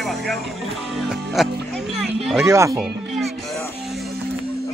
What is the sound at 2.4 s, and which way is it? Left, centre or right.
Speech, centre.